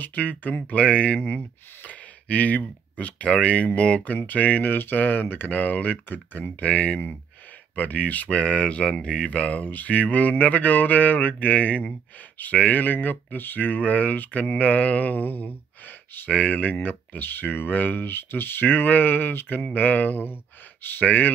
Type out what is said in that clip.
To complain. He was carrying more containers than the canal it could contain. But he swears and he vows he will never go there again, sailing up the Suez Canal, sailing up the Suez Canal, sailing.